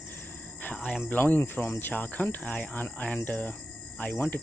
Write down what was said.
I am belonging from Jharkhand. I wanted.